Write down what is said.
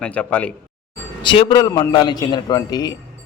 చెప్పాలి. చేబ్రోలు మండలానికి చెందినటువంటి